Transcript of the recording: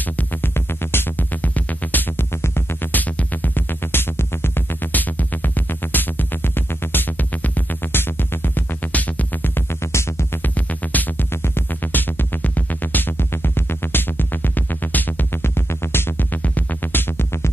(no speech)